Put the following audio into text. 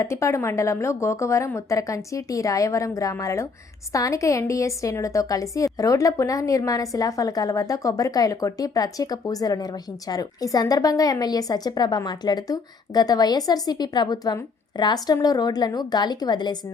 ప్రత్తిపాడు మండలంలో గోకవరం, ఉత్తరకంచి, టి రాయవరం గ్రామాలలో స్థానిక ఎన్డీఏ శ్రేణులతో కలిసి రోడ్ల పునర్నిర్మాణ శిలాఫలకాల వద్ద కొబ్బరికాయలు కొట్టి ప్రత్యేక పూజలు నిర్వహించారు. ఈ సందర్భంగా ఎమ్మెల్యే సత్యప్రభ మాట్లాడుతూ గత వైఎస్ఆర్సీపీ ప్రభుత్వం రాష్ట్రంలో రోడ్లను గాలికి వదిలేసింది.